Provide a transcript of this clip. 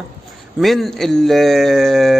من.